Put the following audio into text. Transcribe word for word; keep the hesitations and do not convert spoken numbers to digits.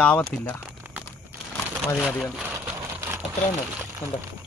ആവത്തില്ല. മതി മതി മതി, അത്രയും മതി. കണ്ടോ?